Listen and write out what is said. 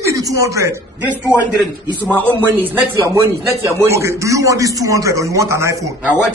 Me the 200. This 200 is my own money. It's not your money. It's not your money. Okay, do you want this 200 or you want an iPhone? I want.